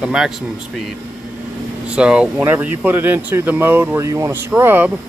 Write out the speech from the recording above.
The maximum speed. So whenever you put it into the mode where you want to scrub,